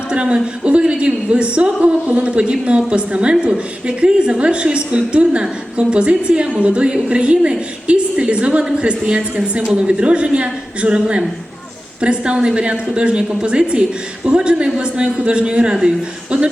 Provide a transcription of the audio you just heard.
Авторами у вигляді високого колоноподібного постаменту, який завершує скульптурна композиція молодої України із стилізованим християнським символом відродження журавлем. Представлений варіант художньої композиції погоджений обласною художньою радою.